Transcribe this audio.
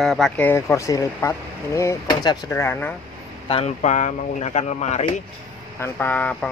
Pakai kursi lipat. Ini konsep sederhana tanpa menggunakan lemari, tanpa.